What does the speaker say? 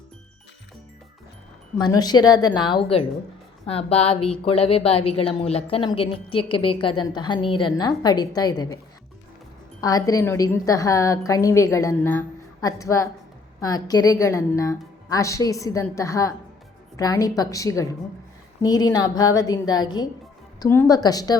ಮನುಷ್ಯರಾದ ನಾವುಗಳು ಬಾವಿ, ಕೊಳವೆ ಬಾವಿಗಳ ಮೂಲಕ ನಮಗೆ ನಿತ್ಯಕ್ಕೆ ಬೇಕಾದಂತಹ ನೀರನ್ನು ಪಡೀತಾ ಇದ್ದೇವೆ. ಆದರೆ ನೋಡಿ, ಇಂತಹ ಕಣಿವೆಗಳನ್ನು ಅಥವಾ ಕೆರೆಗಳನ್ನು ಆಶ್ರಯಿಸಿದಂತಹ ಪ್ರಾಣಿ ಪಕ್ಷಿಗಳು ನೀರಿನ ಅಭಾವದಿಂದಾಗಿ ತುಂಬ ಕಷ್ಟ.